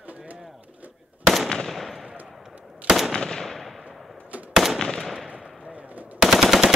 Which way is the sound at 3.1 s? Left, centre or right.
Centre.